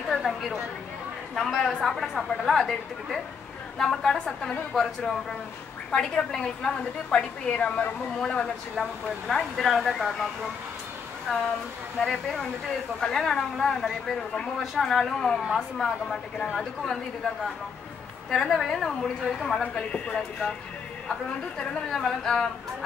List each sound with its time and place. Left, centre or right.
0.1 s a sound: centre
1.3 s a woman's voice: centre; by 8.5 s left
9.3 s a woman's voice: centre
11.3 s a woman's voice: centre
12.0 s speech: centre
18.3 s speech: centre